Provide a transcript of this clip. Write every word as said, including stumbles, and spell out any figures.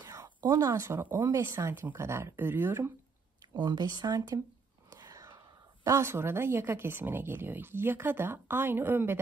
Ondan sonra on beş santim kadar örüyorum. on beş santim. Daha sonra da yaka kesimine geliyor. Yaka da aynı ön beden.